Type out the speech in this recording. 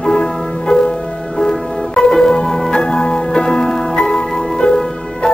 (no speech)